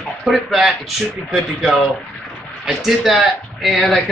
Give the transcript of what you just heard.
I'll put it back. It should be good to go. I did that, and I can